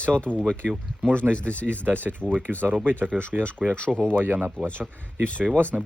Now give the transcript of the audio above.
Вуликів, можна із 10 вуликів заробити, якщо голова є на плечах. І все, і у вас не